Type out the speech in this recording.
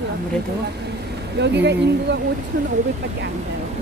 아무래도. 여기가 인구가 5,500밖에 안 돼요.